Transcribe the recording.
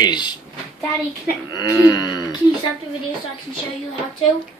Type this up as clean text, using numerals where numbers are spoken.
Daddy, can you stop the video so I can show you how to?